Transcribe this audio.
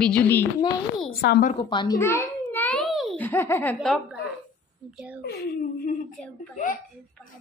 बिजुली। नहीं। सांभर को पानी। नहीं। तो? जब।